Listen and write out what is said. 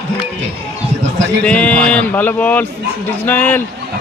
This is the second দেন ভালো বল ডিজনাইল।